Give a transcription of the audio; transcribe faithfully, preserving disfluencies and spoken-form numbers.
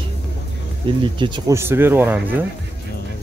Ellik ikkigacha qo'shsa berib yuboramiz.